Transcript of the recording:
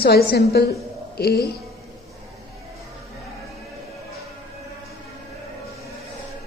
Soil sample A.